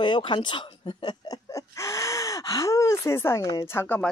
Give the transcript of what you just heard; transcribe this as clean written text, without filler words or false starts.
간첩. 아우 세상에. 잠깐만.